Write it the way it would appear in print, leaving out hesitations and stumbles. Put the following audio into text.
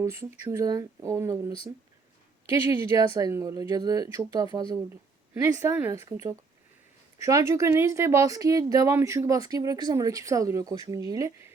Vursun. Çünkü zaten onunla vurmasın. Keşke Cici alsaydım bu arada. Cadı çok daha fazla vurdu. Neyse tamam ya, sıkıntı yok. Şu an çok öndeyiz ve baskıya devam. Çünkü baskıyı bırakırsam rakip saldırıyor koşmacı ile.